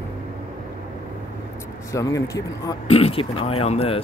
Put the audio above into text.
So I'm going to keep an eye on this.